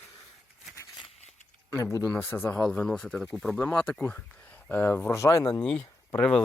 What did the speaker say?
Не буду на все загал виносити таку проблематику. Врожай на ній.